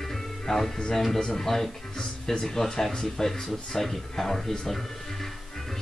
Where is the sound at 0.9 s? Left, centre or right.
Centre.